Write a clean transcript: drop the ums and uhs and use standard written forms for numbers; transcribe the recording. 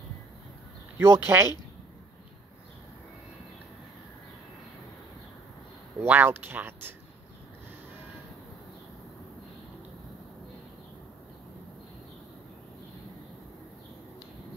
You okay? Wildcat.